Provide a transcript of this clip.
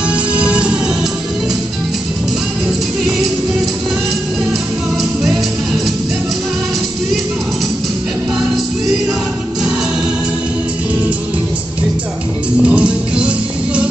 Life used to be the first time, now way behind. Everybody's sweetheart, everybody's sweetheart but mine. Listo. All the country.